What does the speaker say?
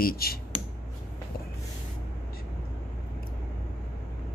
Each.